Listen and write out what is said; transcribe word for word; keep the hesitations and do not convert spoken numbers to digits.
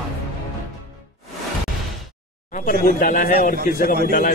कहाँ पर वोट डाला है और किस जगह वोट डाला है?